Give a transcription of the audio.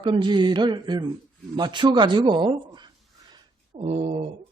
금지를 맞춰 가지고.